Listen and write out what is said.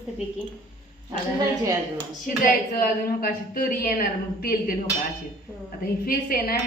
मस्तपैकी. शिजायचे अजून. शिजायचं अजून हो का, अशी तरी येणार मग तेल तेल हो का अशी. आता ही फेस आहे ना.